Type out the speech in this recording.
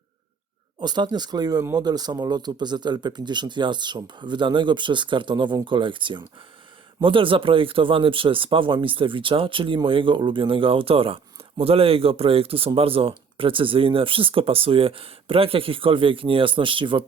Ostatnio skleiłem model samolotu PZL P-50 Jastrząb, wydanego przez kartonową kolekcję. Model zaprojektowany przez Pawła Mistewicza, czyli mojego ulubionego autora. Modele jego projektu są bardzo precyzyjne, wszystko pasuje, brak jakichkolwiek niejasności w